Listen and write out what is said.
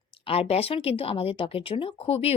আর বেসন কিন্তু আমাদের ত্বকের জন্য খুবই।